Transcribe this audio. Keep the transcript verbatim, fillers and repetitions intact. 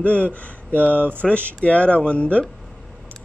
Fresh ஏரை வந்து.